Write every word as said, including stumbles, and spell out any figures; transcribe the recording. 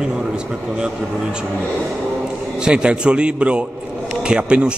Minore rispetto alle altre province limitrofe. Senta, il suo libro che è appena uscito.